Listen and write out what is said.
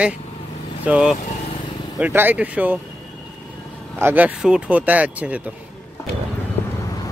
So will try to show, अगर shoot होता है अच्छे से तो।